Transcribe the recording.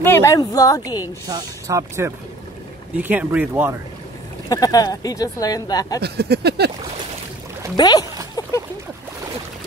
Babe, I'm vlogging. Top tip. You can't breathe water. You just learned that. Babe!